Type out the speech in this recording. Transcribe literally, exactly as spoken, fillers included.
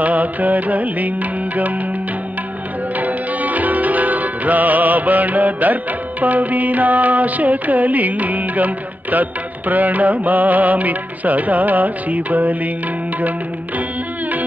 కరుణాకరలింగం రావణదర్పవినాశకలింగం తత్ప్రణమామి సదాశివలింగం.